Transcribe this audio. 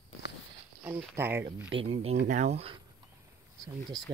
I'm tired of bending now. So I'm just